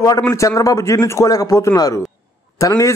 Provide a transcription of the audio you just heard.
ఓటమిని చంద్రబాబు జీర్ణించుకోలేకపోతున్నారు. తన.